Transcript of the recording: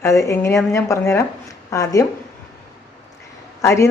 അത് എങ്ങനെയാണെന്ന് ഞാൻ പറഞ്ഞുതരാം. ആദ്യം അരി